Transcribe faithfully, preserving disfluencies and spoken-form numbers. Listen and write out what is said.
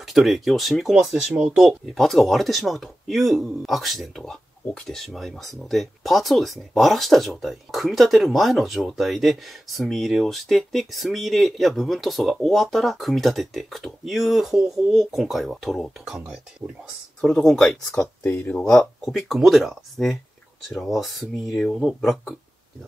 拭き取り液を染み込ませてしまうと、パーツが割れてしまうというアクシデントが起きてしまいますので、パーツをですね、ばらした状態、組み立てる前の状態で墨入れをして、で、墨入れや部分塗装が終わったら組み立てていくという方法を今回は取ろうと考えております。それと今回使っているのがコピックモデラーですね。こちらは墨入れ用のブラックにな